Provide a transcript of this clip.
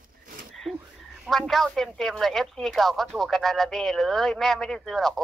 มันเข้าเต็มๆเลย FC เก่าเขาถูกกันอาราเบ้เลย แม่ไม่ได้ซื้อหรอก